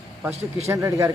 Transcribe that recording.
First Kishan Reddy గారి.